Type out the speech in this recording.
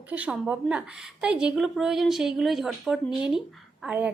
সম্ভব না, তাই যেগুলো প্রয়োজন সেইগুলোই ঝটপট নিয়ে নিই। আর।